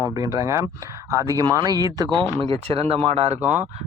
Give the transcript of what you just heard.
அப்படின்றாங்க. அதிகமான ஈத்துக்கும் மிகச்சிறந்த மாடாக இருக்கும்.